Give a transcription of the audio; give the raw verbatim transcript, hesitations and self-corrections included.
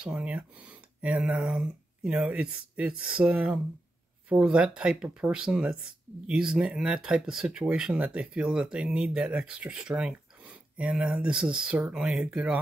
On you. And, um, you know, it's, it's, um, for that type of person that's using it in that type of situation that they feel that they need that extra strength. And, uh, this is certainly a good